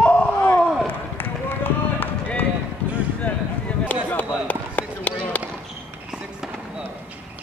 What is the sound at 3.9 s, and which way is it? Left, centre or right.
Chop, left.